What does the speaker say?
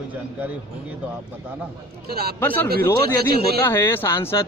जानकारी होगी तो आप बताना। पर सर विरोध यदि होता है सांसद।